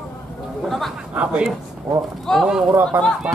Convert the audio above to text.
Apa? Oh, ora panas.